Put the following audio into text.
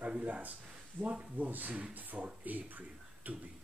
I will ask, what was it for April to be?